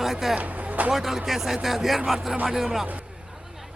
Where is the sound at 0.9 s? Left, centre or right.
Centre.